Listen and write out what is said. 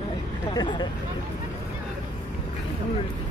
Cool.